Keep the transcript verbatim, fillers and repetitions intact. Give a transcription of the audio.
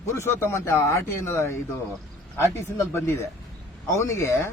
ಪುರುಷೋತ್ತಮ ಅಂತ R T ಇದು R T ಸಿನಲ್ಲಿ ಬಂದಿದೆ ಅವನಿಗೆ.